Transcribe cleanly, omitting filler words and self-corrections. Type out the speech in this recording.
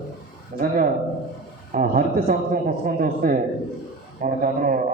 నిజంగా ఆ హరిత సంతకం పుస్తకం చూస్తే మనకు అందులో.